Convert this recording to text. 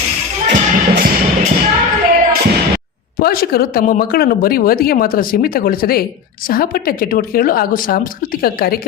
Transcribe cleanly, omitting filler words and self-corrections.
ಪೋಷಕರು ತಮ್ಮ ಮಕ್ಕಳನ್ನು ಬರೀ ಓದಿಗೆ ಮಾತ್ರ ಸೀಮಿತಗೊಳಿಸದೆ ಸಹಪಠ್ಯ ಚಟುವಟಿಕೆಗಳು ಹಾಗೂ ಸಾಂಸ್ಕೃತಿಕ ಕಾರ್ಯಕ್ರಮ.